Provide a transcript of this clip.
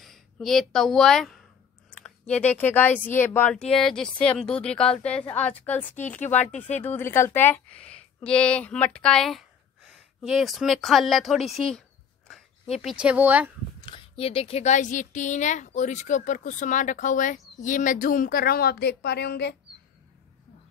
ये तवा है। ये देखिए गाइस, ये बाल्टी है जिससे हम दूध निकालते हैं। आजकल स्टील की बाल्टी से दूध निकलता है। ये मटका है, ये उसमें खल है थोड़ी सी, ये पीछे वो है। ये देखिए गाइस, ये टीन है और इसके ऊपर कुछ सामान रखा हुआ है। ये मैं जूम कर रहा हूँ, आप देख पा रहे होंगे।